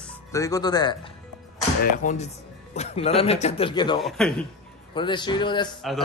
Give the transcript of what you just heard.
ということで、本日斜めっちゃってるけど、これで終了です。